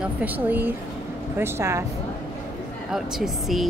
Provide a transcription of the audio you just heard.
Officially pushed off out to sea.